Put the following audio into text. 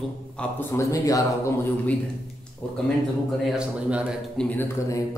आपको समझ में भी आ रहा होगा, मुझे उम्मीद है। और कमेंट जरूर करें यार, समझ में आ रहा है, इतनी मेहनत कर रहे हैं।